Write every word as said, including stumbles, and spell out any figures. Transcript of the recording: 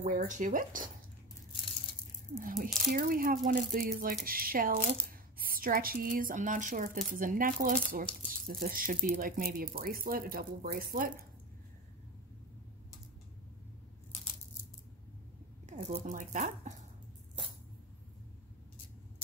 Wear to it. Here we have one of these like shell stretchies. I'm not sure if this is a necklace or if this should be like maybe a bracelet, a double bracelet. You guys looking like that.